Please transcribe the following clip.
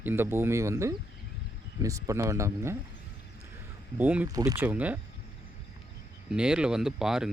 இந்த பூமி வந்து மிஸ் பண்ண வேண்டாமுங்க. பூமி பிடிச்சவங்க நேரில் வந்து பாருங்கள்.